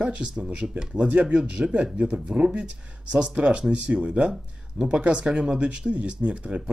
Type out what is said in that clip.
Качество на g5. Ладья бьет g5, где-то врубить со страшной силой, да? Но пока с конем на d4 есть некоторая